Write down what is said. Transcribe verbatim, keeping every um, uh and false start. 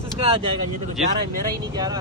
इसका आ जाएगा, ये देखो जा रहा है, मेरा ही नहीं जा रहा।